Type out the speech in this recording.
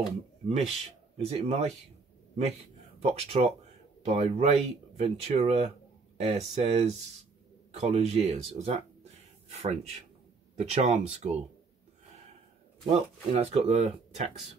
Mish, is it Mike? Mich Foxtrot by Ray Ventura et ses Collégiens. Is that French? The Charm School. Well, you know, it's got the tax.